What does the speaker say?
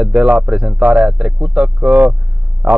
De la prezentarea trecută că